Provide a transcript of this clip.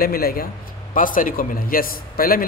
मिला है क्या? 5 तारीख को मिला, यस, पहला मिला।